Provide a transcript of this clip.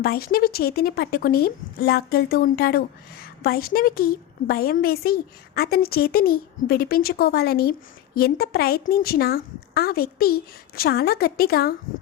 వైష్ణవి చేతిని పట్టుకుని లాక్కెళ్తూ ఉంటాడు. వైష్ణవికి భయం వేసి అతని చేతిని విడిపించుకోవాలని ఎంత ప్రయత్నించినా ఆ వ్యక్తి చాలా గట్టిగా